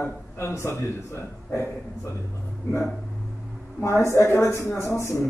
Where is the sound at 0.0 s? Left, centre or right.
Left.